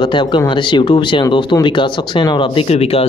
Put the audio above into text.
स्वागत है आपका हमारे यूट्यूब चैनल दोस्तों विकास सक्सेना और आप देख रहे विकास।